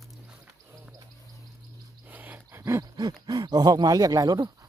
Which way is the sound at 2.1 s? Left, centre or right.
Right.